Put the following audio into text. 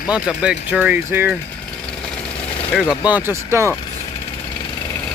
Bunch of big trees here. There's a bunch of stumps.